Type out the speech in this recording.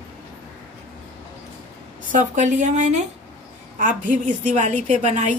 सर्व कर लिया मैंने। आप भी इस दिवाली पे बनाइए।